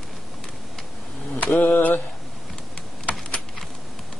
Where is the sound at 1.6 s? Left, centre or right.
Left.